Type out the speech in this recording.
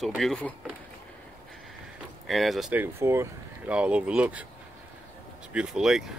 So beautiful. And as I stated before, it all overlooks this beautiful lake.